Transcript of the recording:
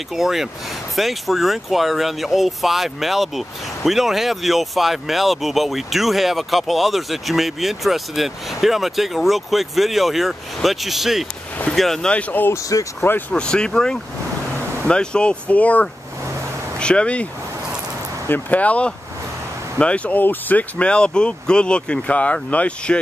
Orion. Thanks for your inquiry on the 05 Malibu. We don't have the 05 Malibu, but we do have a couple others that you may be interested in. Here, I'm going to take a real quick video here, let you see. We've got a nice 06 Chrysler Sebring, nice 04 Chevy Impala, nice 06 Malibu, good looking car, nice shape.